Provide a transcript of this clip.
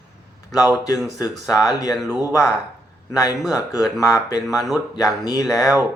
เราจึงศึกษาเรียนรู้ว่า ในเมื่อเกิดมาเป็นมนุษย์อย่างนี้แล้ว